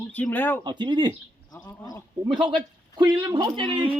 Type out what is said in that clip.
ชิมแล้ว เอาชิมดิ เอา ผมไม่เข้ากันคุยแล้วไม่เข้าใจกันอีก